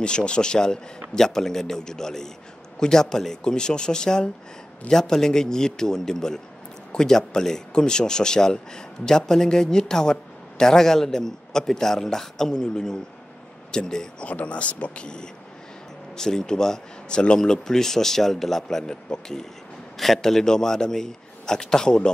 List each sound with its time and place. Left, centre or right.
0.0 s speech: centre
14.2 s speech: left